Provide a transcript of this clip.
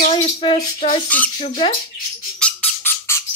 Try your first dose of sugar.